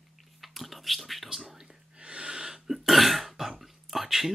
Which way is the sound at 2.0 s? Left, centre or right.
Right.